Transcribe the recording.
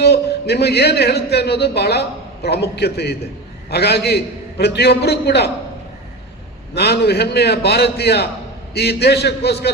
ನಿಮಗೇನು ಹೇಳುತ್ತೆ ಅನ್ನೋದು ಬಹಳ ಪ್ರಾಮುಖ್ಯತೆ ಇದೆ. ಹಾಗಾಗಿ ಪ್ರತಿಯೊಬ್ಬರೂ ಕೂಡ ನಾನು ಹೆಮ್ಮೆಯ ಭಾರತೀಯ, ಈ ದೇಶಕ್ಕೋಸ್ಕರ.